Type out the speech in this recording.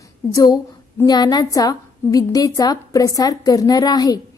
जो ज्ञानाचा, विद्येचा प्रसार करणारा आहे.